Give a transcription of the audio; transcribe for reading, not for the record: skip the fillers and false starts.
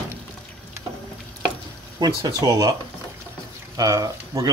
Once that's all up, we're going